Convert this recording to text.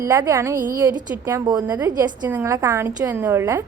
അല്ലാതെയാണ് ഈ ഒരു ചുറ്റാൻ പോകുന്നത്. ജസ്റ്റ് നിങ്ങളെ കാണിച്ചു എന്നുള്ളത്.